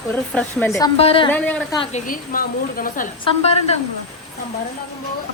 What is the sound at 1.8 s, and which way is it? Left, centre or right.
A woman's voice, left.